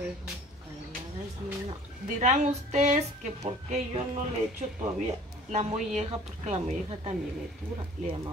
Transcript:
Caer la gallina. Dirán ustedes que por qué yo no le echo todavía la molleja, porque la molleja también es dura. Le llama.